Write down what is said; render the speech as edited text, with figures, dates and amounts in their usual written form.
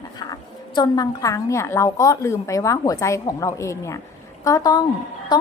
นะคะ จนบางครั้งเนี่ยเราก็ลืมไปว่าหัวใจของเราเองเนี่ยก็ต้อง